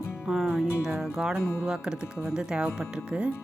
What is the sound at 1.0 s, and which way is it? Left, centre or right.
A woman's voice, centre.